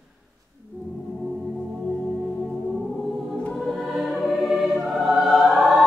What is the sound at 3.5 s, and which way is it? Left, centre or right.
Choir, centre.